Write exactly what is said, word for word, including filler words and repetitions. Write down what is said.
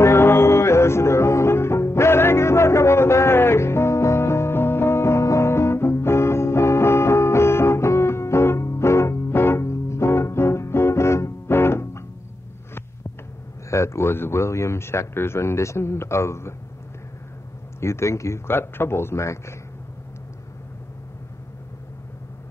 Do, yes you do. You think you've got troubles, Mac. That was William Schachter's rendition of You Think You've Got Troubles, Mac.